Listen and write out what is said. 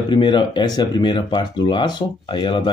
Essa é a primeira parte do laço, aí ela dá